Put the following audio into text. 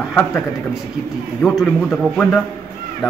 Hata katika misikiti yote ulimwenguni utakapokwenda.